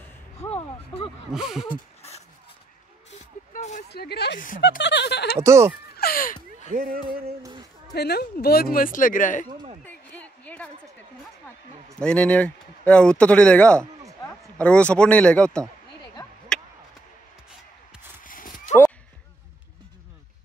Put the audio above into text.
हाँ। कितना मस्त लग रहा है। तो रे रे रे रे है ना, बहुत मस्त लग रहा है। ये डाल सकते थे ना हाथ में। नहीं नहीं नहीं, उतना थोड़ी लेगा। अरे वो सपोर्ट नहीं लेगा उतना। नहीं लेगा।